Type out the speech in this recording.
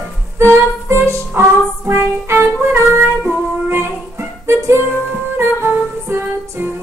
The fish all sway, and when I boray, the tuna hums a tune.